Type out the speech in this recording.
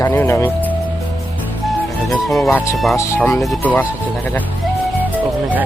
জানিও না আমি। সম্ভব আছে বাস, সামনে দুটো বাস আছে, দেখা যাক ওখানে যাই।